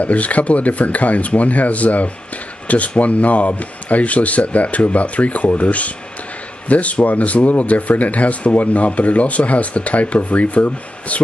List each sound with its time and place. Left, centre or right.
0.0 s speech: left